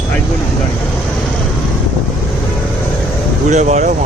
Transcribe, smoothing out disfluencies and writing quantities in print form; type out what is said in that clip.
ঘুরে বারো।